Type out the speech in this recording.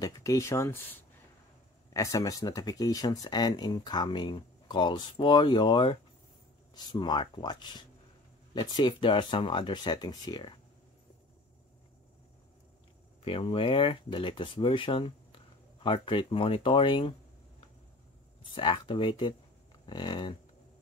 Notifications, SMS notifications, and incoming calls for your smartwatch. Let's see if there are some other settings here. Firmware, the latest version, heart rate monitoring, let's activate it, and